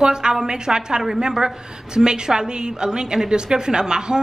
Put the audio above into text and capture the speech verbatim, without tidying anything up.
Course, I will make sure I try to remember to make sure I leave a link in the description of my home.